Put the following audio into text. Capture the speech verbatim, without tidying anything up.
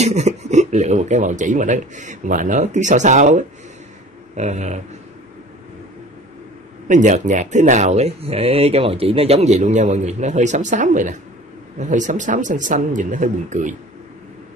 Lựa một cái màu chỉ mà nó mà nó cứ sao sao ấy, à, nó nhợt nhạt thế nào ấy. Đấy, cái màu chỉ nó giống vậy luôn nha mọi người, nó hơi xám xám vậy nè, nó hơi xám xám xanh xanh, nhìn nó hơi buồn cười.